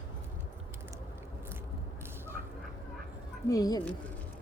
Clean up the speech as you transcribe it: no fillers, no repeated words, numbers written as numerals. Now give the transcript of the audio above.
Mi hin.